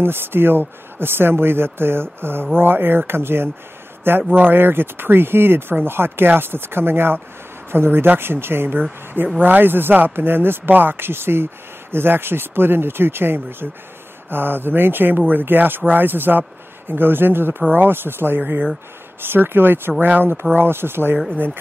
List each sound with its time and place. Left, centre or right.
0.0 s speech: right